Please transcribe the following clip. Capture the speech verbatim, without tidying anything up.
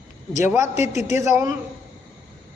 जेव्हा ते तिथे जाऊन.